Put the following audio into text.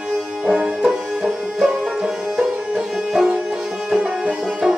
(no speech)